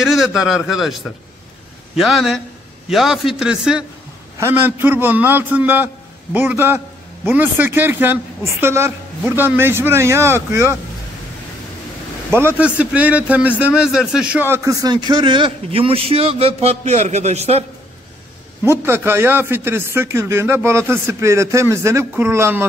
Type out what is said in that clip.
Yeri de dar arkadaşlar. Yani yağ filtresi hemen turbonun altında. Burada bunu sökerken ustalar buradan mecburen yağ akıyor. Balata spreyiyle temizlemezlerse şu akısın körüğü yumuşuyor ve patlıyor arkadaşlar. Mutlaka yağ filtresi söküldüğünde balata spreyiyle temizlenip kurulanması.